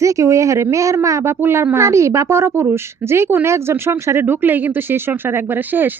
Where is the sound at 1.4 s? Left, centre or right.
Right.